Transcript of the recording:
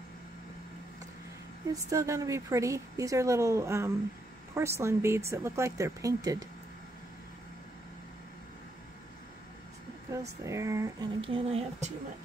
It's still going to be pretty. These are little porcelain beads that look like they're painted. So it goes there, and again I have too much.